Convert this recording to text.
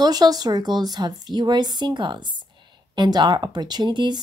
Social circles have fewer singles, and there are opportunities.